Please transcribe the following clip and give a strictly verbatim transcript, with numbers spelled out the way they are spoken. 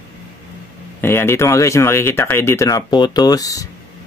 Ayan, dito nga guys, makikita kayo dito na photos.